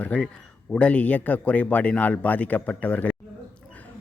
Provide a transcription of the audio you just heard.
உடல் இயக்க குறைபாடினால் பாதிக்கப்பட்டவர்கள்.